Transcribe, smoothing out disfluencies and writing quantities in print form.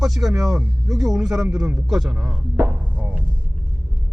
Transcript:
똑같이 가면 여기 오는 사람들은 못 가잖아.